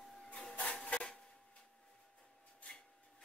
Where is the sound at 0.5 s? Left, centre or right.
Left.